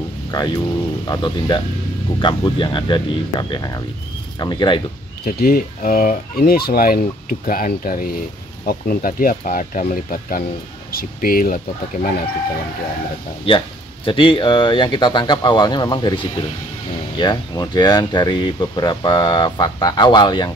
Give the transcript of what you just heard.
Kayu atau tindak gambut yang ada di KPH Ngawi. Kami kira itu. Jadi ini selain dugaan dari oknum tadi, apa ada melibatkan sipil atau bagaimana di dalam dia mereka? Ya, jadi yang kita tangkap awalnya memang dari sipil. Ya, kemudian dari beberapa fakta awal yang